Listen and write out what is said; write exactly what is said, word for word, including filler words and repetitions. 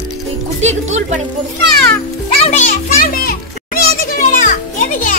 நீ குட்டிக்கு தூள் பண்ணி போடு. சாப்பிடு சாப்பிடு. எதுக்கு வேணும்? எதுக்கு?